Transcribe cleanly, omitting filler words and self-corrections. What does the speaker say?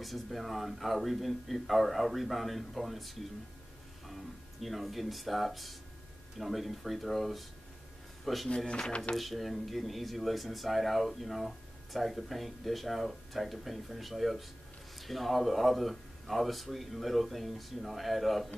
Has been on out rebounding opponents, excuse me. You know, getting stops, you know, making free throws, pushing it in transition, getting easy looks inside out, you know, attack the paint, dish out, attack the paint, finish layups. You know, all the sweet and little things, you know, add up.